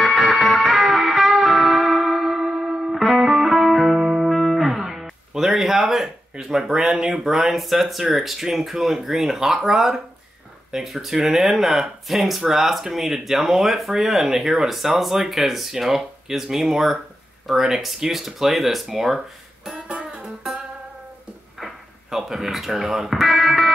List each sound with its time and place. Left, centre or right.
0.0 s music: centre
6.7 s speech: centre
19.9 s music: centre
21.5 s speech: centre